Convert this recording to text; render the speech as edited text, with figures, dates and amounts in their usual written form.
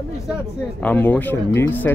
A mocha, 1.700.